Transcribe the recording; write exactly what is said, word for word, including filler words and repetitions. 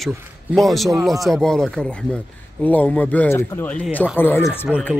شوف ما شاء الله تبارك الرحمن، اللهم بارك. تقلوا عليا. تقلوا عليك تبارك الله.